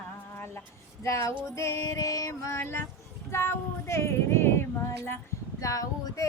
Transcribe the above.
जाऊ दे रे मला, जाऊ दे रे मला, जाऊ दे.